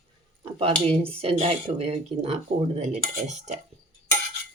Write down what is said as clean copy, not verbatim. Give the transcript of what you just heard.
അപ്പോൾ അത് ഇൻസ്റ്റന്റായിട്ട് ഉപയോഗിക്കുന്ന കൂടുതൽ ടേസ്റ്റ്.